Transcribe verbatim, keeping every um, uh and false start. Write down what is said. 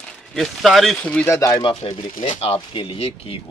ये सारी सुविधा दायमा फैब्रिक ने आपके लिए की हुई।